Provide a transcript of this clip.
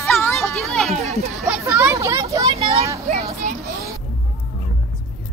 Saw him do it. I saw him do it to another person.